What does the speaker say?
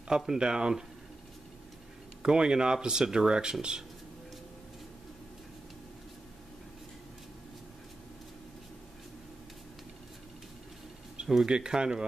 Up and down, going in opposite directions. So we get kind of